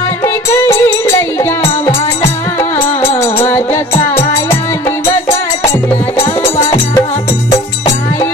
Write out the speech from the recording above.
कहीं लई जावाना, जसाया निवसा चल्या जावाना।